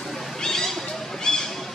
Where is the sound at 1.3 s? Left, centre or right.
Left.